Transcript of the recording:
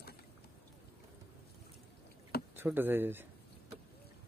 ଛୋଟ ସାଇଜ୍ ଅଛି।